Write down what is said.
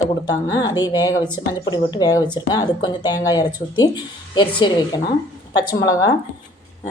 கொடுத்தாங்க. அதையும் வேக வச்சு மஞ்சள் பொடி போட்டு வேக வச்சுருக்கேன். அதுக்கு கொஞ்சம் தேங்காய் அரைச்சி ஊற்றி எரிச்சேரி வைக்கணும். பச்சை மிளகா.